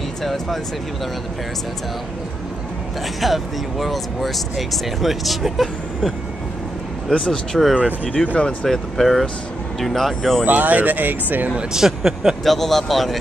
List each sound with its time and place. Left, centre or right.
0.2 s speech: centre
3.2 s speech: centre
7.1 s speech: centre
10.4 s speech: right
11.7 s speech: centre
12.4 s speech: centre